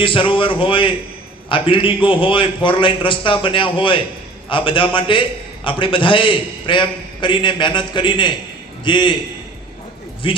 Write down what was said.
સરોવર હોય, આ બિલ્ડિંગો હોય, ફોર લાઇન રસ્તા બન્યા હોય, આ બધા માટે આપણે બધાએ પ્રેમ કરીને, મહેનત કરીને જે.